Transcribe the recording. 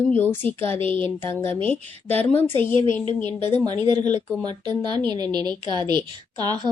யோசிக்காதே என் தங்கமே. தர்மம் செய்ய வேண்டும் என்பது மனிதர்களுக்கு மட்டும்தான் என நினைக்காதே. காகம்.